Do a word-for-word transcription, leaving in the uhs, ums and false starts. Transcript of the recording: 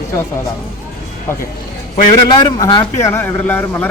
വിശ്വാസം അതാണ്. ഓക്കെ, അപ്പോൾ ഇവരെല്ലാവരും ഹാപ്പിയാണ്. ഇവരെല്ലാവരും വളരെ.